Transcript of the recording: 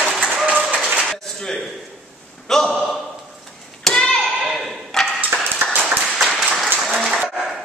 Straight. Go!